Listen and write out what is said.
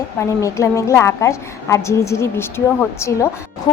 মানে মেঘলা মেঘলা আকাশ আর ঝিরিঝিরি বৃষ্টিও হচ্ছিল। খুব।